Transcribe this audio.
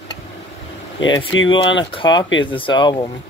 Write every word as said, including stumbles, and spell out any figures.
Yeah, if you want a copy of this album,